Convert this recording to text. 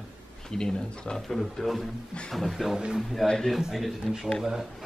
Heating and stuff. For the building. For the building. Yeah, I get to control that.